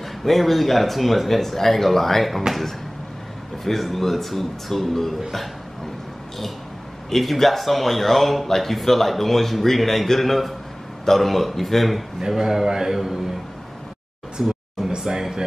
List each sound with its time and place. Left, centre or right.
0.2 s speech: centre
3.6 s speech: centre
7.1 s speech: centre
12.4 s a man's voice: centre
14.4 s a man's voice: centre